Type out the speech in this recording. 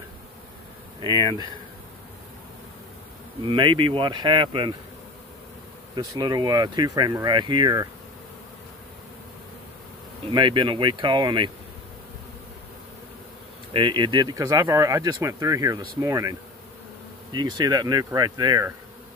And maybe what happened, this little two-framer right here may have been a weak colony. It did, because I just went through here this morning. You can see that nuke right there.